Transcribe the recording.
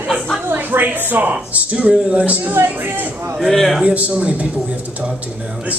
Great song. Stu really likes it. Yeah. We have so many people we have to talk to now.